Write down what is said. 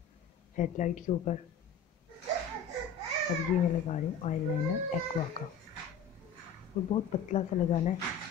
Headlight के ऊपर। अब ये मैं लगा रही हूँ आईलाइनर एक्वा का, और बहुत पतला सा लगाना है।